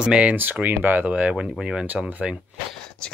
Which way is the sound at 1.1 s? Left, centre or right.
Right.